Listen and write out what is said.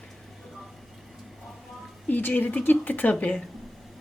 İyice eridi gitti tabii.